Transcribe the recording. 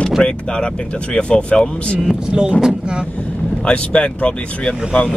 Break that up into 3 or 4 films. It's loads in the car. I've spent probably £300.